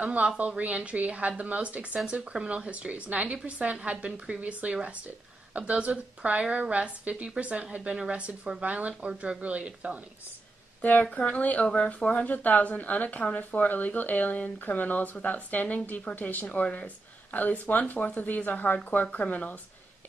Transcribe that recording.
Unlawful reentry had the most extensive criminal histories. 90% had been previously arrested. Of those with prior arrests, 50% had been arrested for violent or drug-related felonies. There are currently over 400,000 unaccounted for illegal alien criminals with outstanding deportation orders. At least one-fourth of these are hardcore criminals.